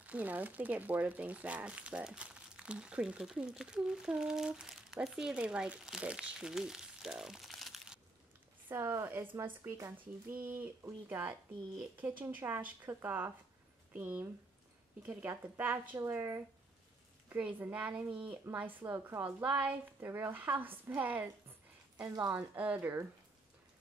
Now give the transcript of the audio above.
You know, they get bored of things fast, but crinkle, crinkle, crinkle. Let's see if they like the treats though. So it's Must Squeak on TV. We got the Kitchen Trash Cook-Off theme. You could have got The Bachelor, Grey's Anatomy, My Slow Crawl Life, The Real House Pets, and Law and Order.